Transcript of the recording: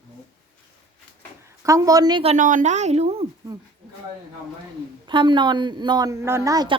ข้างบนนี่ก็นอนได้ลุง ก็เลยทำให้ ทำนอนนอนนอนได้จะ